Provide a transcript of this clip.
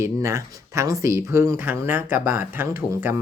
นะ ทั้งสีผึ้งทั้งหน้ากระบาดทั้งถุงกำ